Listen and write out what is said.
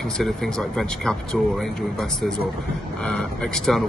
Consider things like venture capital or angel investors or external.